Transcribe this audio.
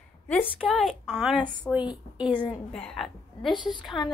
This guy honestly isn't bad. This is kind